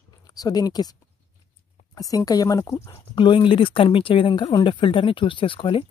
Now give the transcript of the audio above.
So దీనికి sync అయ్యే మనకు గ్లోయింగ్ లిరిక్స్ కనిపించే విధంగా ఉండే ఫిల్టర్ని చూస్ చేసుకోవాలి.